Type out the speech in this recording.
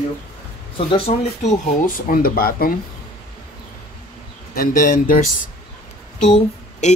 So there's only two holes on the bottom, and then there's two 8